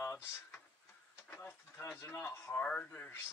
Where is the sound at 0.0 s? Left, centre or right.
Left.